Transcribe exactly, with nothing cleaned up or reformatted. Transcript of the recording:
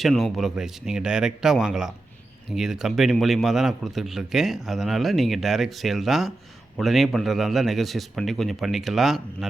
No brokerage. நீங்கள் டைரெக்டாக வாங்கலாம். நீங்கள் இது கம்பெனி மூலியமாக தான் நான் கொடுத்துக்கிட்டு இருக்கேன். அதனால் நீங்கள் டைரெக்ட் சேல் தான். உடனே பண்ணுறதா இருந்தால் நெகோசியேட் பண்ணி கொஞ்சம் பண்ணிக்கலாம்.